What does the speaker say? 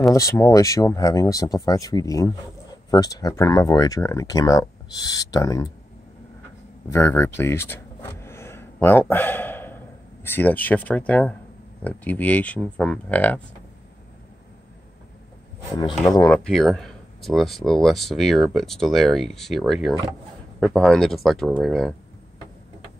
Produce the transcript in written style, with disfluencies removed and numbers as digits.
Another small issue I'm having with Simplify3D. First, I printed my Voyager and it came out stunning. Very, very pleased. Well, you see that shift right there? That deviation from half? And there's another one up here. It's a little less severe, but it's still there. You can see it right here. Right behind the deflector right there.